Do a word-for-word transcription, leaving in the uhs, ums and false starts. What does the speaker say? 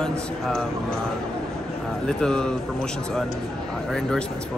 Um, uh, uh, little promotions on uh, our endorsements po.